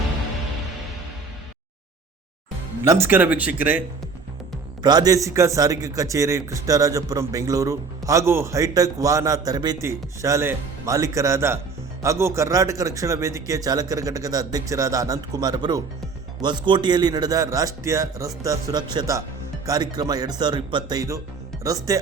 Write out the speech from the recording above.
ನಮಸ್ಕಾರ ವೀಕ್ಷಕರೇ. ಪ್ರಾದೇಶಿಕ ಸಾರಿಗೆ ಕಚೇರಿ, ಕೃಷ್ಣರಾಜಪುರಂ, ಬೆಂಗಳೂರು ಹಾಗೂ ಹೈಟೆಕ್ ವಾಹನ ತರಬೇತಿ ಶಾಲೆ ಮಾಲೀಕರಾದ ಹಾಗೂ ಕರ್ನಾಟಕ ರಕ್ಷಣಾ ವೇದಿಕೆ ಚಾಲಕರ ಘಟಕದ ಅಧ್ಯಕ್ಷರಾದ ಅನಂತಕುಮಾರ್ ಅವರು ಹೊಸಕೋಟೆಯಲ್ಲಿ ನಡೆದ ರಾಷ್ಟ್ರೀಯ ರಸ್ತಾ ಸುರಕ್ಷತಾ ಕಾರ್ಯಕ್ರಮ 2025 ರಸ್ತೆ.